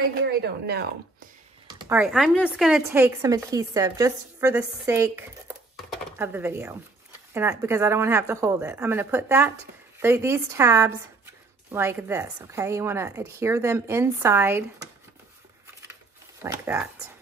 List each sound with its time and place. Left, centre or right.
0.1 s speech: right
1.7 s speech: centre
16.4 s speech: centre